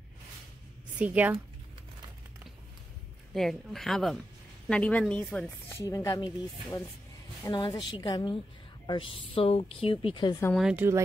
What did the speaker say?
See, gal? There, have them. Not even these ones. She even got me these ones. And the ones that she got me are so cute because I want to do